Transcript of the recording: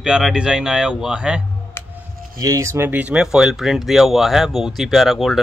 प्यारा डिजाइन आया हुआ है। ये इसमें बीच में फॉइल प्रिंट दिया हुआ है, बहुत ही प्यारा गोल्डन।